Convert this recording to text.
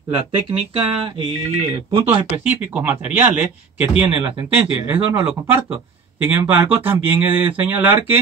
La técnica y puntos específicos materiales que tiene la sentencia. Eso no lo comparto. Sin embargo, también he de señalar que